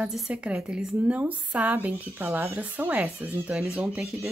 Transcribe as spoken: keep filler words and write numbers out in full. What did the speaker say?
Secreta. Eles não sabem que palavras são essas, então eles vão ter que